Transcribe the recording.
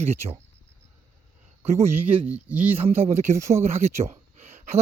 주겠죠. 그리고 이게 2, 3, 4번에서 계속 수확을 하겠죠. 하다.